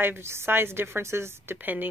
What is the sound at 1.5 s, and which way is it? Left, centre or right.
Speech, right.